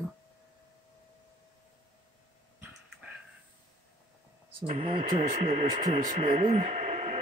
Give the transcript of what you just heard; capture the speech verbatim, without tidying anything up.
So my transmitter's transmitting.